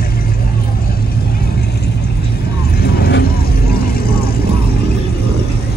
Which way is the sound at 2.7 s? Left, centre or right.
Left.